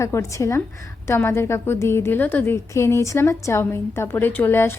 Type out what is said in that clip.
করছিলাম, তো আমাদের কাকু দিয়ে দিল, তো খেয়ে নিয়েছিলাম আর চাউমিন। তারপরে চলে আসলাম।